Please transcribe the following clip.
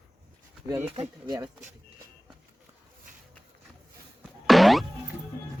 વ્યવસ્થિત વ્યવસ્થિત.